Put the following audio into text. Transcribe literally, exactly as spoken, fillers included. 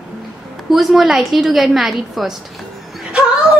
Who's more likely to get married first? How?